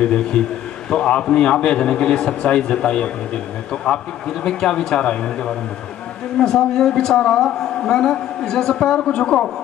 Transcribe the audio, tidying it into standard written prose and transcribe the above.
देखी, तो आपने यहाँ भेजने के लिए सच्चाई जताई अपने दिल में, तो आपके दिल में क्या विचार आए उनके बारे में बताओ। दिल में साहब ये विचार आया, मैंने जैसे पैर को झुको।